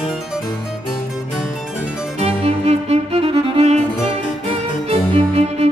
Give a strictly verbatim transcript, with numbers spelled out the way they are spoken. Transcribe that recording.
(no speech)